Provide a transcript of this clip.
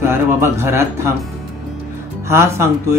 अरे बाबा घरात थांब. हा सांगतोय.